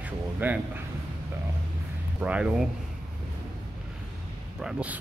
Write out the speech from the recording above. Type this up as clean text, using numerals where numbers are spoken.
Actual event. So, bridal.